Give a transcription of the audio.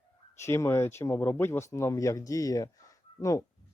Чим обробити в основному, як діє. Ну,